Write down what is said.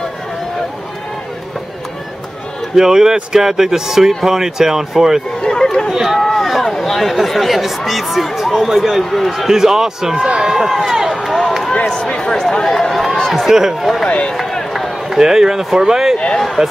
Yo, look at this guy with like the sweet ponytail in fourth. Yeah. He had the speed suit. Oh my god, he's awesome. Yeah, sweet first 100. 4x8. Yeah, you ran the 4x8? Yeah. That's